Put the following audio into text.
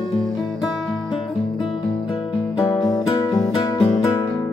(no speech)